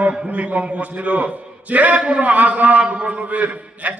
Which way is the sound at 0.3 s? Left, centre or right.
Right.